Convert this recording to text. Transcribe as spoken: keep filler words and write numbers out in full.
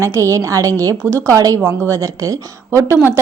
கணக்கு எண் அடங்கிய புது கார்டை வாங்குவதற்கு ஒட்டுமொத்த.